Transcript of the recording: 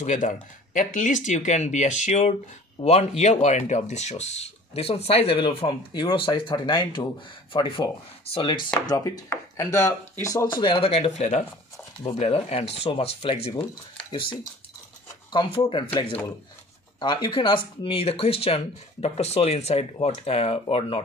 Together. At least you can be assured 1 year warranty of these shoes. This one size available from Euro size 39 to 44. So let's drop it. And it's also the another kind of leather, boob leather, and so much flexible. You see, comfort and flexible. You can ask me the question, Dr. Sole inside what or not.